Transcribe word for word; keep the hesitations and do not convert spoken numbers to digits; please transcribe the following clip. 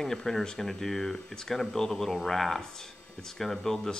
The printer is gonna do, it's gonna build a little raft. It's gonna build this.